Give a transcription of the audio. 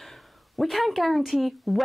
We can't guarantee